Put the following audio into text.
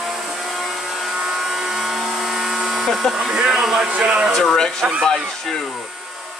I'm here, my child. Direction by shoe.